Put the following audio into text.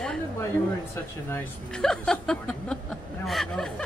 I wondered why you were in such a nice mood this morning. Now I know.